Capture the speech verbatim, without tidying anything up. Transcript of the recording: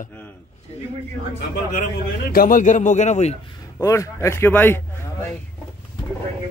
कंबल गर्म हो गया ना, कमल गर्म हो गया ना वही। और एस के भाई।